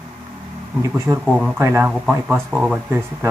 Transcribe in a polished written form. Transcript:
Hindi ko sure kung kailangan ko pang i-fast forward kasi.